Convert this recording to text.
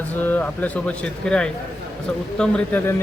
आज आपल्यासोबत शेतकरी आहे, असं उत्तमरित्या त्यांनी.